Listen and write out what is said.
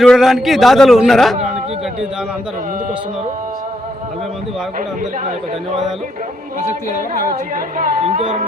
చూడడానికి దాతలు ఉన్నారా? చూడడానికి గడ్డి దాన అందరూ ముందుకు వస్తున్నారు. 40 మంది. వారు కూడా అందరికీ నా యొక్క ధన్యవాదాలు. ఆసక్తి గల వారు రావచ్చు. ఇంకెవరన్నా.